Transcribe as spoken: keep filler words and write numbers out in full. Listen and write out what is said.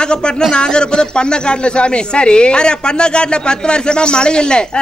நாகப்பட்டினம், நாங்க இருப்பது பண்ணக்காட்டுல சாமி. சரி. அரே பண்ணக்காட்டுல பத்து வருஷமா மழை இல்ல.